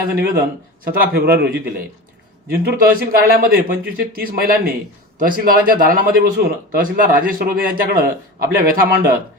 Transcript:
निवेदन 17 फेब्रुवारी रोजी दिले. जिंतूर तहसील कार्यालयामध्ये 25 ते 30 महिलांनी तहसीलदारांच्या दालनामध्ये बसून तहसीलदार राजेश सरोदे यांच्याकडे आपल्या व्यथा मांडत.